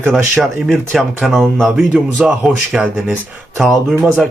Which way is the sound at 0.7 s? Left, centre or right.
Centre.